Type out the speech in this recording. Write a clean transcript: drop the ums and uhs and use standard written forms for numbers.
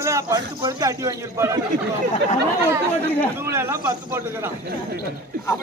படுத்து படுத்து அடி வாங்கியிருப்பாரு. முதுகுல எல்லாம் பத்து போட்டுக்கிறான்.